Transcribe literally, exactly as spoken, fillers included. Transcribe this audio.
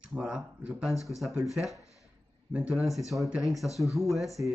Voilà, je pense que ça peut le faire. Maintenant, c'est sur le terrain que ça se joue, hein, c'est.